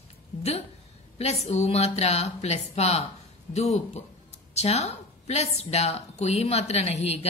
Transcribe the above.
The plus ऊ मात्रा plus पा, धूप। च प्लस डा, कोई मात्रा नहीं।